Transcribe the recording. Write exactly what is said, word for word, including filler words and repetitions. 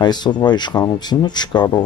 Այսօրվա իշխանությունը չկարող։